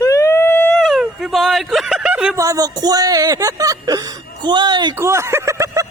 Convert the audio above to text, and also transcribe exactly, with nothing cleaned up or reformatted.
พี่บอย พี่บอยบอกคุย คุยคุย